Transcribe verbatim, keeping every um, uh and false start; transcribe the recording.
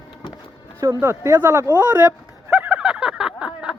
সুন্দর তেজ লাগ ও রে।